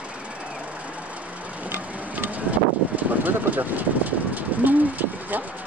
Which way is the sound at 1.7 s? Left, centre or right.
Right.